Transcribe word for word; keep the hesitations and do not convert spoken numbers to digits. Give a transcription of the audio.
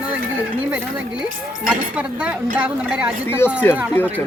ഇനിയും വരുന്നതെങ്കിൽ മതസ്പർദ്ധ ഉണ്ടാകും നമ്മുടെ രാജ്യത്ത്. തീർച്ചയായും, തീർച്ചയായും.